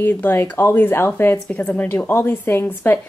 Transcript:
Like all these outfits because I'm going to do all these things, but